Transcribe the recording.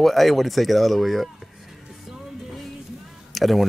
I didn't want to take it all the way up. I didn't want